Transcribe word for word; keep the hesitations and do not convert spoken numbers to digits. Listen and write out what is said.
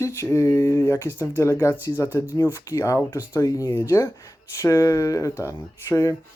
Yy, jak jestem w delegacji za te dniówki, a auto stoi i nie jedzie, czy ten, czy.